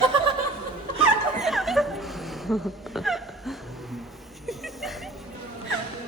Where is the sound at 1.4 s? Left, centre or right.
Centre.